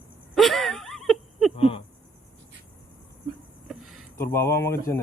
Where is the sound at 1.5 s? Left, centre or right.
Left.